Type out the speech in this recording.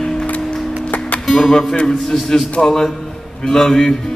One of our favorite sisters, Paulette, we love you.